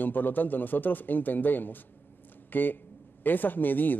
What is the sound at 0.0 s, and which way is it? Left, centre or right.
A man's voice, left.